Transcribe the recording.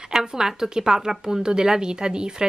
È un fumetto che parla appunto della vita di Fred.